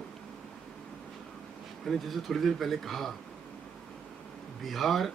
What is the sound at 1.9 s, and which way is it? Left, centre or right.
Speech, centre.